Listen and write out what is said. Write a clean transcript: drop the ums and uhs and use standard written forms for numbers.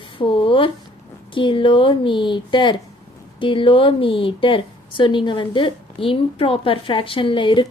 4 kilometer. So நீங்கள் வந்து improper ஃப்ராக்ஷனில்.